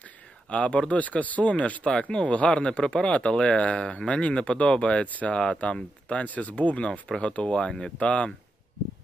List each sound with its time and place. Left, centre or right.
0.5 s speech: left
1.9 s speech: centre
2.2 s speech: left
5.0 s speech: left
5.3 s speech: left
8.0 s speech: left